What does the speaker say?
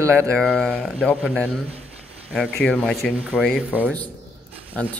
Let the opponent kill my Jinque first.